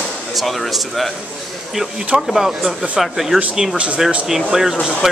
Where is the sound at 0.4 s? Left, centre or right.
Centre.